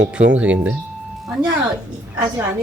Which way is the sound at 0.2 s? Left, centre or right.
Centre.